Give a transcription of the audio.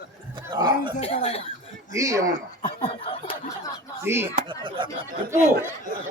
ఏమన్నా ఉప్పు.